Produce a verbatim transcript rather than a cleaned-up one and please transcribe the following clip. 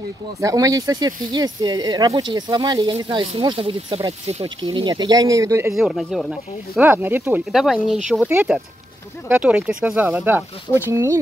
Да, у моей соседки есть, рабочие сломали, я не знаю, если можно будет собрать цветочки или нет. Я имею в виду зерна, зерна. Ладно, Ритуль, давай мне еще вот этот, который ты сказала, да, очень миленький.